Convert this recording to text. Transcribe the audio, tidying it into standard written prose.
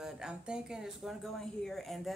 But I'm thinking it's going to go in here, and